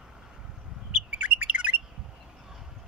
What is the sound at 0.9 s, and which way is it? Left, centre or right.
Bird, right.